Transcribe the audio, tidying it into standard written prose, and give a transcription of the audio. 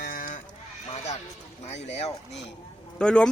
มาจากมาอยู่แล้วนี่ โดยรวม